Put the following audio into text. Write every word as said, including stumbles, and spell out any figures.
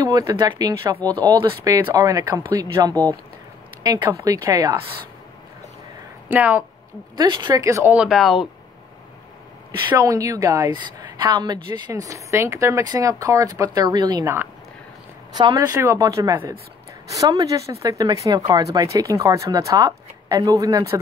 With the deck being shuffled, all the spades are in a complete jumble, in complete chaos. Now, this trick is all about showing you guys how magicians think they're mixing up cards, but they're really not. So I'm gonna show you a bunch of methods. Some magicians think they're mixing up cards by taking cards from the top and moving them to